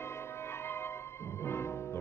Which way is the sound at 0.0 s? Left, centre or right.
Left.